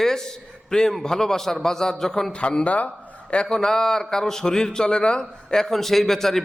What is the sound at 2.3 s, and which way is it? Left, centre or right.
Speech, left.